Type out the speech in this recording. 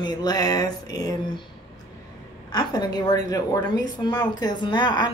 It lasts, and I'm gonna get ready to order me some more because now I